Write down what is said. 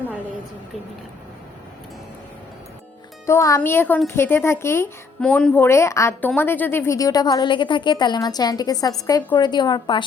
ভালো লেগেছে গ্রেভিটা। তো আমি এখন খেতে থাকি মন ভরে। আর তোমাদের যদি ভিডিওটা ভালো লেগে থাকে তাহলে আমার চ্যানেলটিকে সাবস্ক্রাইব করে দিও, আমার পাশে।